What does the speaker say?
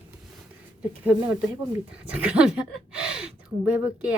이렇게 변명을 또 해봅니다. 자, 그러면 공부해볼게요.